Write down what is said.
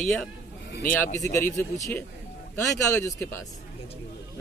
आप नहीं, आप किसी गरीब से पूछिए कहाँ है कागज उसके पास।